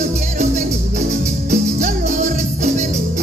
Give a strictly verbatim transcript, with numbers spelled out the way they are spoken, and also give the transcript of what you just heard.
Quiero peludo, yo lo aborrezco peludo.